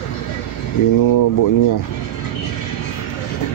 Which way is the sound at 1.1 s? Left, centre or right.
Left.